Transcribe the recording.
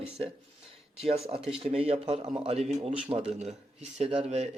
ise cihaz ateşlemeyi yapar ama alevin oluşmadığını hisseder ve